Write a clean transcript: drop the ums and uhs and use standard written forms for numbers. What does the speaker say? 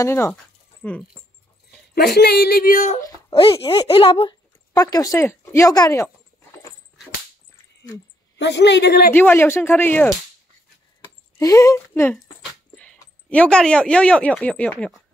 न। मासिं लायोलै बियो। ओइ ओइ ओइ लाबो पाक्कायावसो जायो इयाव गारियाव। मासिं लायो देखोलाय? दिवालियावसो ओंखारो इयो। नो इयाव गारियाव इयाव इयाव इयाव इयाव इयाव।